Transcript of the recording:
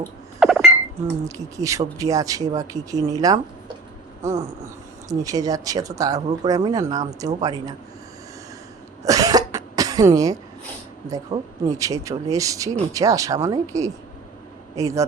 কী কী সবজি আছে বা কী কী নিলাম। নিচে যাচ্ছি, এত তাড়াহুড়ো করে আমি না নামতেও পারি না। নিয়ে দেখো নিচে চলে এসেছি। নিচে আসা মানে কি, এই।